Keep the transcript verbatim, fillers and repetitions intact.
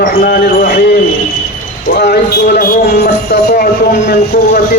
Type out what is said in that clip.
الرحمن الرحيم. وأعدوا لهم ما استطعتم من قوة.